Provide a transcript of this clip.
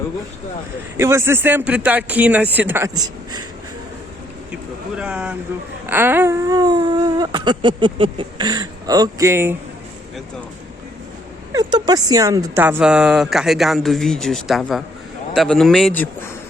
Eu gostava. E você sempre tá aqui na cidade. Te procurando. Ah, ok. Então. Eu tô passeando, tava carregando vídeos, tava no médico.